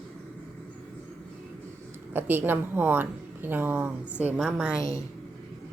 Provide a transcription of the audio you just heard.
กระติกน้ำร้อนพี่น้องซื้อมาใหม่